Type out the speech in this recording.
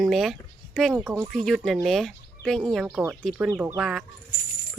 แหมเพลงของพี่ยุทธนั่นแหมเพลงอีหยังเกาะที่เพิ่นบอกว่า